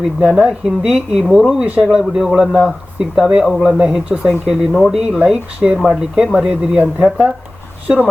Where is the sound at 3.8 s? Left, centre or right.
Centre.